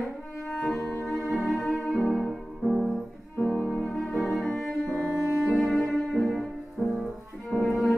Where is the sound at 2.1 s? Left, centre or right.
Centre.